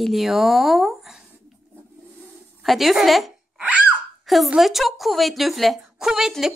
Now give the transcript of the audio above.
Geliyor. Hadi üfle. Hızlı, çok kuvvetli üfle. Kuvvetli.